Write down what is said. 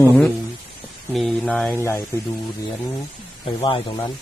มีนายใหญ่ไปดูเหรียญไปไหว้ตรงนั้น